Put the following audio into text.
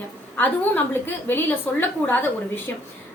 அதுவும் நம்மளுக்கு வெளியில சொல்லக்கூடாத ஒரு விஷயம்.